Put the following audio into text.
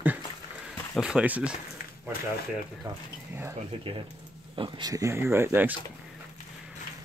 Of places. Watch out there at the top. Yeah. Don't hit your head. Oh shit, yeah, you're right. Thanks.